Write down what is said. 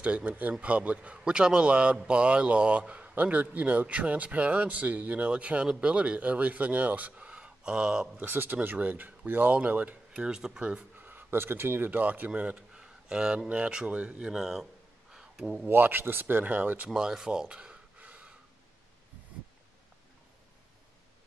Statement in public, which I'm allowed by law under, transparency, accountability, everything else. The system is rigged. We all know it. Here's the proof. Let's continue to document it. And naturally, watch the spin how it's my fault.